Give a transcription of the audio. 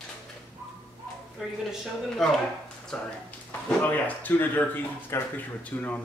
Are you going to show them the Oh, sorry. Oh yes, tuna jerky. It's got a picture of a tuna on